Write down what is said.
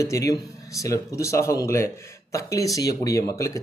தெரியும், சிலர் புதுசாக உங்களை தக்லீத் செய்யக்கூடிய மக்களுக்கு.